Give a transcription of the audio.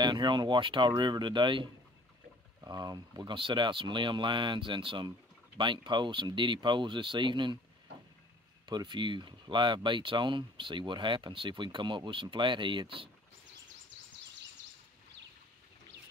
Down here on the Ouachita River today. We're going to set out some limb lines and some bank poles, some diddy poles this evening. Put a few live baits on them, see what happens, see if we can come up with some flatheads.